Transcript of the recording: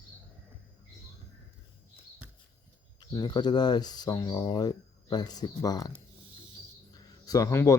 อันนี้ก็จะได้280 บาท ส่วนข้างบน